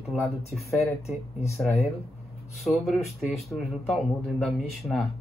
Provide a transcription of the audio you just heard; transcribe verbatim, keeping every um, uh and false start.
Intitulado Tiferet Israel, sobre os textos do Talmud e da Mishnah.